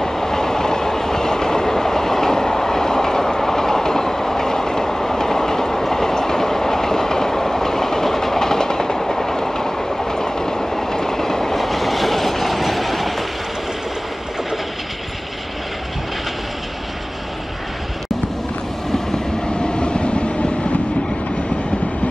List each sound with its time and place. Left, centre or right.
0.0 s train: centre
19.6 s train: left